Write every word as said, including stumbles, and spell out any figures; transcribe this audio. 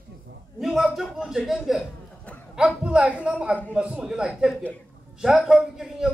Ningu akchuk chekenge akpula kinam akpula sumo gela tepke. Shakho kirinye.